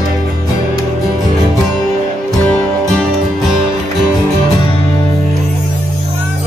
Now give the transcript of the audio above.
(no speech)